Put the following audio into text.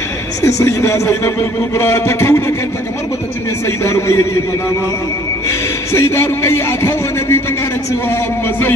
Sai Sayyida Zainab al-Kubra ta kauda kanta kamar bata ji me Sayyida Ruqayya ke faɗa ba. Sayyida Ruqayya a karo na biyu ta ƙara cewa amma.